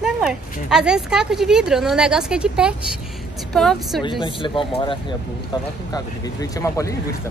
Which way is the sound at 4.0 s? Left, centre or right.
Centre.